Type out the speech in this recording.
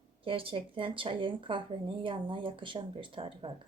Gerçekten çayın, kahvenin yanına yakışan bir tarif arkadaşlar.